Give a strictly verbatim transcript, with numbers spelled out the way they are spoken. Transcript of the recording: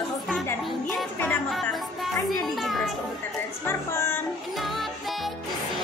Hoki dan undian sepeda motor hanya di Jebres Komputer dan Smartphone.